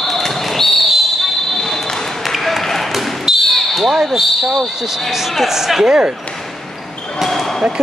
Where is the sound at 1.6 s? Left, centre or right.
Centre.